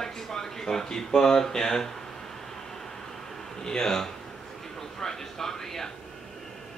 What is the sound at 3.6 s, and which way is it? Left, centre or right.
Speech, centre.